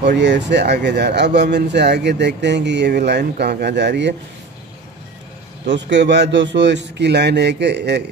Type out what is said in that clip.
और ये इससे आगे जा रहा है। अब हम इनसे आगे देखते हैं कि ये भी लाइन कहाँ कहाँ जा रही है। तो उसके बाद दोस्तों इसकी लाइन एक